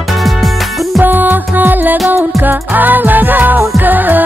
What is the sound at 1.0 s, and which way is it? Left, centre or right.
Music, right.